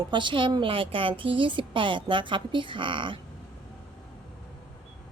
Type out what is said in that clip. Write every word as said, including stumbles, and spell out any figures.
พ่อแช่มรายการที่ ยี่สิบแปด นะคะพี่ๆขา